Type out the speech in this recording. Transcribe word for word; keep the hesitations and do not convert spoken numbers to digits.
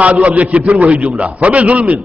अब देखिए फिर वही जुमला, फबे जुल्मिन।